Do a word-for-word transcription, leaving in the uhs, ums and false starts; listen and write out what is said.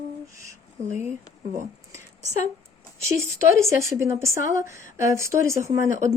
Все. Шість сторіс я собі написала. Е, В сторісах у мене одне.